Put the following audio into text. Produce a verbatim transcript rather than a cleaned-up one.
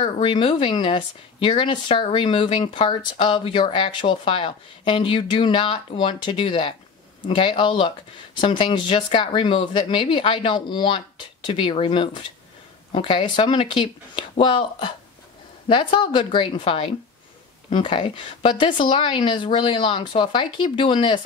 Removing this, you're gonna start removing parts of your actual file, and you do not want to do that. Okay, oh look, some things just got removed that maybe I don't want to be removed. Okay, so I'm gonna keep, well, that's all good, great, and fine. Okay, but this line is really long, so if I keep doing this,